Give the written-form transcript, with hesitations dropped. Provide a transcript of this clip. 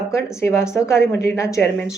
સેવા સહકારી મંડળીના ચેરમેન.